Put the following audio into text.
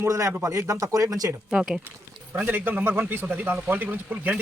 350 రూపాయలు. ఏకదమ్ తక్కువ రేట్, మంచి ఐటమ్. ప్రంజల్ ఎక్దమ్ నెంబర్ 1 పీస్ ఉంటుంది. దానిలో క్వాలిటీ గురించి ఫుల్ గ్యారంటీ.